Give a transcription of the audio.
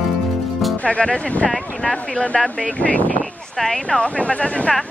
Agora a gente tá aqui na fila da bakery, que está enorme, mas a gente tá